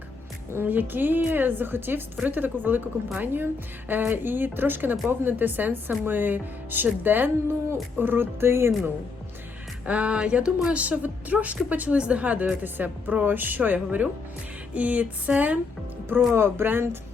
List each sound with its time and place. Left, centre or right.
0.6 s a woman's voice: right
9.8 s a woman's voice: right
14.7 s a sound: right
15.3 s a woman's voice: right
16.0 s a woman's voice: right